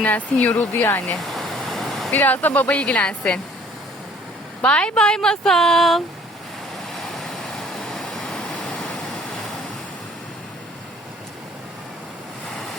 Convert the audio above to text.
Dinlensin, yoruldu yani. Biraz da baba ilgilensin. Bay bay Masal.